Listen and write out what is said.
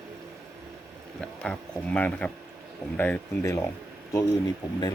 และภาพคมมากนะครับ ผมได้เพิ่งได้ลอง ตัวอื่นนี่ผมได้